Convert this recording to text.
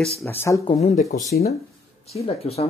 Es la sal común de cocina, ¿sí? La que usamos.